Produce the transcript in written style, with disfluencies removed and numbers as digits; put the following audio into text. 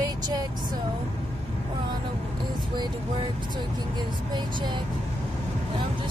Paycheck, so we're on his way to work so he can get his paycheck. And I'm just